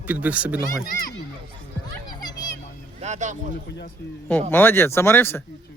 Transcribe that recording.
Підбив собі ногою. Да, О, молодець, заморився?